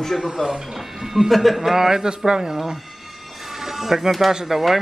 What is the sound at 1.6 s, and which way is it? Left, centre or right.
Speech, centre.